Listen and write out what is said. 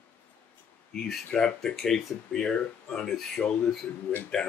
He strapped a case of beer on his shoulders and went down.